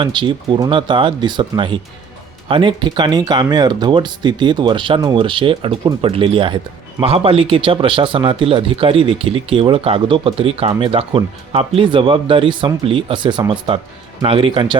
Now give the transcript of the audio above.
कामांची पूर्णता दिसत नाही. अनेक ठिकाणी कामे अर्धवट स्थितीत वर्षानुवर्षे अडकून पडलेली आहेत. महापालिकेच्या प्रशासनातील अधिकारी देखील केवळ कागदोपत्री कामे दाखवून आपली जबाबदारी संपली असे समजतात. नागरिकांच्या.